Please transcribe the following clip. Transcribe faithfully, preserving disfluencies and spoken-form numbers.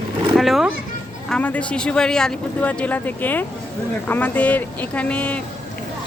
Hello, আমাদের শিশুবাড়ি আলিপুরদুয়ার জেলা থেকে। আমাদের এখানে।